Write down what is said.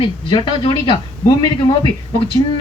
జటా జోడిగా భూమి మీదకి మోపి ఒక చిన్న